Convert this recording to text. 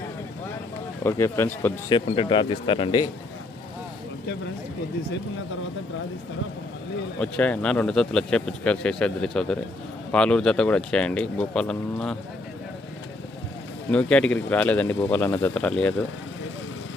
Okay friends, కొద్దిసేపు ఉంటే draw తీస్తారండి. Okay friends, కొద్దిసేపు ఉన్న తర్వాత డ్రా తీస్తారు. అప్పుడు మళ్ళీ వచ్చాయన్న, రెండు జతలు వచ్చాయి. పుచ్చకాయలు శేషాద్రి చౌదరి, పాలూరు జత కూడా వచ్చాయండి. భూపాలన్న న్యూ కేటగిరీకి రాలేదండి. భూపాలన్న జత రాలేదు.